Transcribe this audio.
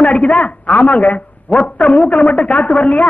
அடிக்குதா? ஆமாங்க. ஒத்த மூக்குல மட்டும் காத்து வரலையா?